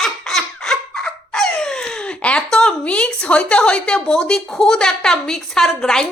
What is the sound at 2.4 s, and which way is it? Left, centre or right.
A woman's voice, centre.